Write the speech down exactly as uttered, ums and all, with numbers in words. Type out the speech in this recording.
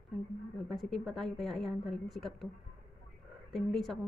Nag-positive pa tayo kaya ayan, sariling sikap to. ten days akong